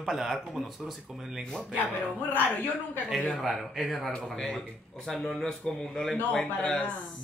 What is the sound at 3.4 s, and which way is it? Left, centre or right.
A man's voice, centre.